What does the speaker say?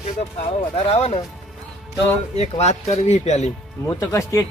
તો ફાળો વધારે આવે ને તો એક વાત કરવી પેલી. હું તો કઈ સ્ટેટ.